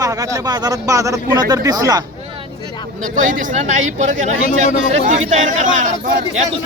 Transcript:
भागातल्या बाजारात पुन्हा जर दिसला. नको, ही दिसणार नाही, परत येणार. हे दुसऱ्या तिघी तयार करणार या.